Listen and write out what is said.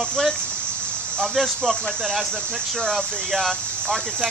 Of this booklet that has the picture of the architect.